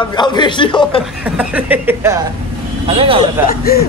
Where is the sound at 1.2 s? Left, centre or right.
Centre.